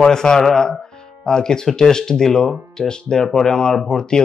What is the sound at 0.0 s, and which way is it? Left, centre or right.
Speech, left.